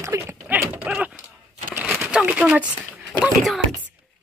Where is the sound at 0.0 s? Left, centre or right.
Right.